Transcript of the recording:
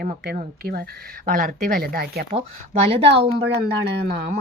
ഒക്കെ നോക്കി വളർത്തി വലുതാക്കി. അപ്പോൾ വലുതാവുമ്പോഴെന്താണ്, നാം